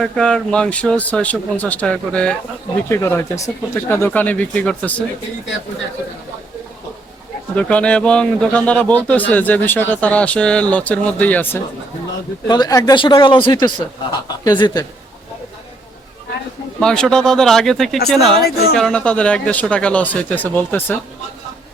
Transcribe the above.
টাকার মাংস 650 টাকা করে বিক্রি করা হইতেছে, প্রত্যেকটা দোকানে বিক্রি করতেছে দোকানে। এবং দোকানদাররা বলতেছে যে বিষয়টা তারা আসলে লসের মধ্যেই আছে, 100-150 টাকা লস হইতেছে কেজিতে। মাংসটা তাদের আগে থেকে কেনা, এই কারণে তাদের 100-150 টাকা লস হইতেছে বলতেছে।